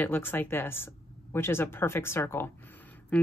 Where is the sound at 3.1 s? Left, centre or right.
Centre.